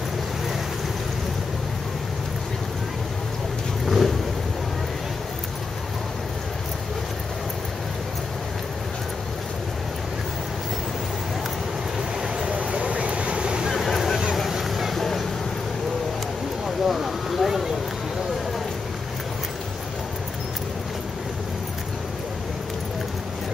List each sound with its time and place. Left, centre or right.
3.8 s vehicle: centre
12.5 s vehicle: right
13.7 s vehicle: centre
15.0 s a sound: centre
16.6 s vehicle: centre